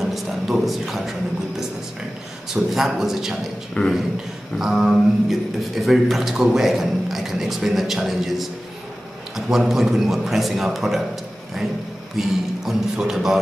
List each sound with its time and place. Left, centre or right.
0.0 s a man's voice: centre
2.5 s a man's voice: centre
3.8 s speech: left
4.6 s a man's voice: centre
12.2 s a man's voice: centre